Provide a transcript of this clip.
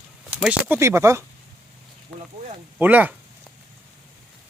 May sa puti ba to? Pula po yan. Pula.